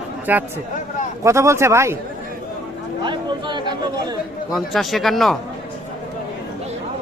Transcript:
চাচ্ছে। কত বলছে ভাই? 50-51।